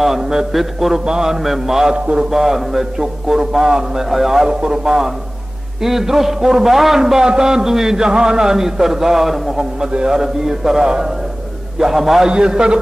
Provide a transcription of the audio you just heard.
مئے پت قربان، مئے مات قربان، مئے چک قربان، مئے عیال قربان۔ اے درست قربان باتاں دوئیں جہانانی سردار محمد عربی سرا کہ ہمائی صدقہ۔